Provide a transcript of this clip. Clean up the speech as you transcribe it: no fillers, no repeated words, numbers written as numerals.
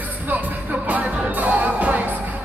Look, the Bible law.